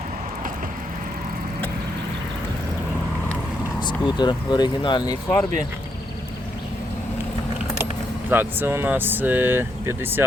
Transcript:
Скутер в оригінальній фарбі. Так, це у нас 50.